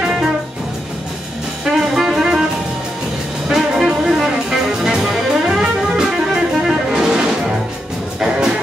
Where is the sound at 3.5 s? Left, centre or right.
Centre.